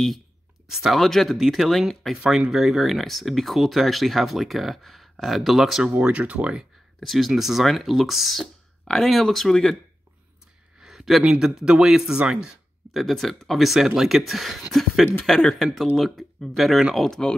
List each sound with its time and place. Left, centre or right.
0.7 s speech: centre
6.0 s speech: right
7.0 s speech: centre
10.8 s a sound: centre
11.4 s speech: centre
12.9 s speech: centre
17.1 s speech: centre